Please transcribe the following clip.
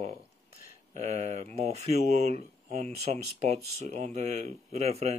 more fuel on some spots on the reference.